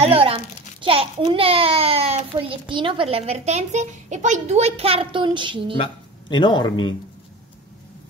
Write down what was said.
Allora, c'è un fogliettino per le avvertenze e poi due cartoncini. Ma enormi.